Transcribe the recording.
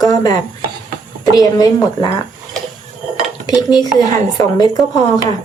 ก็แบบ เตรียมไว้หมดละ พริกนี่คือหั่น2 เม็ดก็พอค่ะ